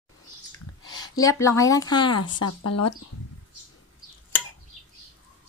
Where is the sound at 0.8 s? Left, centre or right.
Centre.